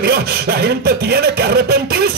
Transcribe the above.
Dios. La gente tiene que arrepentirse.